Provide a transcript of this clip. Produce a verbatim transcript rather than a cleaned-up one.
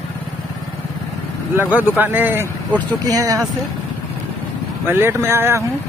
लगभग दुकानें उठ चुकी हैं यहाँ से। मैं लेट में आया हूँ।